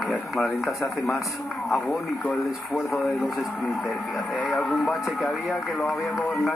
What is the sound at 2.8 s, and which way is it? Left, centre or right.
Speech, centre.